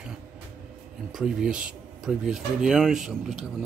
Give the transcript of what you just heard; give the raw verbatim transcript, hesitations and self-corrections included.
In previous previous videos, so we'll just have another.